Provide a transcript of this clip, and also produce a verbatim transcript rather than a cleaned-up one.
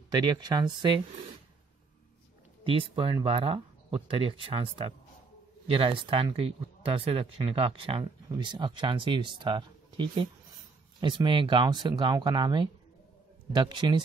उत्तरी अक्षांश से तीस पॉइंट बारह उत्तरी अक्षांश तक। ये राजस्थान के उत्तर से दक्षिण का अक्षांश अक्षांशीय विस्तार, ठीक है। इसमें गांव से गांव का नाम है दक्षिणी।